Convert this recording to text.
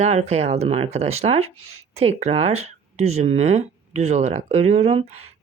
Arkaya aldım arkadaşlar. Tekrar düzümü düz olarak örüyorum.